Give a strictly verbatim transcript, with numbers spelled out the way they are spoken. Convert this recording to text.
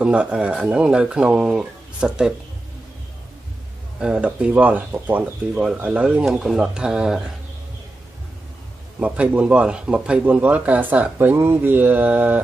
កំណត់អាហ្នឹងនៅក្នុង step ដប់ពីរវ៉ុលប្រព័ន្ធដប់ពីរវ៉ុលឥឡូវខ្ញុំកំណត់ថាម្ភៃបួនវ៉ុលម្ភៃបួនវ៉ុលការសាកពេញវា។